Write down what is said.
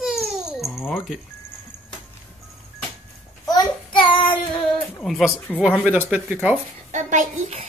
Okay. Und dann. Und wo haben wir das Bett gekauft? Bei Ikea.